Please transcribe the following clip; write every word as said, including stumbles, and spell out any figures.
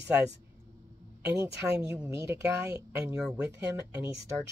Says, anytime you meet a guy and you're with him and he starts